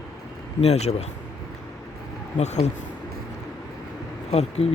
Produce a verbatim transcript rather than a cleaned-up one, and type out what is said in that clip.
Ne acaba? Bakalım. Park gibi.